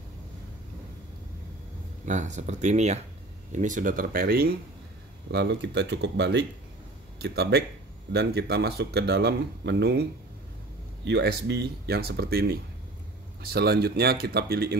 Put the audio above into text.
Nah, seperti ini ya. Ini sudah terpairing. Lalu kita cukup balik, kita back, dan kita masuk ke dalam menu USB yang seperti ini. Selanjutnya kita pilih.